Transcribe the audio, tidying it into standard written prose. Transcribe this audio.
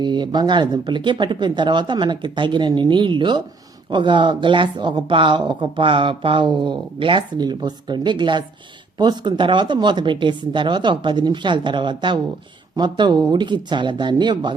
బంగాళదుంపలకి పట్టిపోయిన తర్వాత మనకి తగినన్ని నీళ్లు, ఒక గ్లాస్, ఒక పావు గ్లాస్ నీళ్ళు పోసుకోండి. గ్లాస్ పోసుకున్న తర్వాత మూత పెట్టేసిన తర్వాత ఒక 10 నిమిషాల తర్వాత మొత్తం ఉడికించాలి దాన్ని.